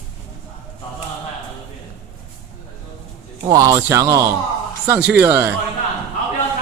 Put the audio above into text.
早上的太阳都变。哇，好强哦，上去了欸。好，不要。